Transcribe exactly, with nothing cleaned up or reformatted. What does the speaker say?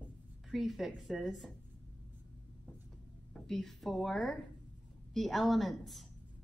Prefixes before the element.